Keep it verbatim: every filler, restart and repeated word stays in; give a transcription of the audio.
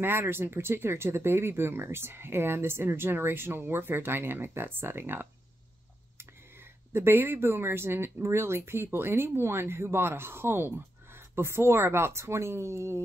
Matters in particular to the baby boomers and this intergenerational warfare dynamic that's setting up. The baby boomers and really people, anyone who bought a home before about twenty.